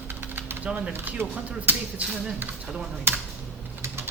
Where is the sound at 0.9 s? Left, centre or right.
Right.